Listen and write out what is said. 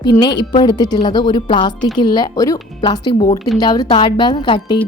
പിന്നെ ഇപ്പോൾ എടുത്തിട്ടുള്ളത് ഒരു പ്ലാസ്റ്റിക് ബോട്ടിന്റെ ആ ഒരു താഴ് ഭാഗം കട്ട് ചെയ്ത്.